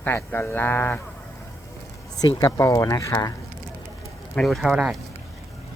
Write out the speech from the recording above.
8 ดอลลาร์ สิงคโปร์นะคะ ไม่รู้เท่าไหร่